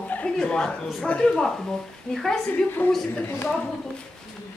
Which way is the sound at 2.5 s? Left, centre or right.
Left.